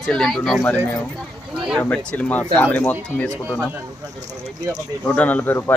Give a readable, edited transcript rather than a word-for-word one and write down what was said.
మిర్చీలు తింటున్నాం. మరి మేము మిర్చీలు మా ఫ్యామిలీ మొత్తం తీసుకుంటున్నాం. 140 రూపాయలు.